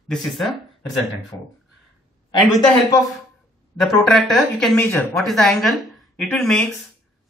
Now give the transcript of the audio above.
This is the resultant force. And with the help of the protractor, you can measure what is the angle. It will make.